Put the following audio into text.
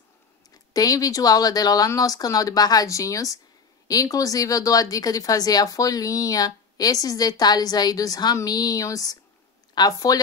Tem vídeo aula dela lá no nosso canal de barradinhos. Inclusive, eu dou a dica de fazer a folhinha, esses detalhes aí dos raminhos, a folha.